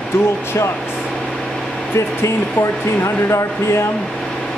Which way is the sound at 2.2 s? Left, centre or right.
Left.